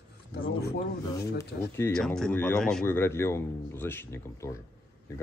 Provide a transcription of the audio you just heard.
Второго форварда, Ну, окей, я могу играть левым защитником тоже.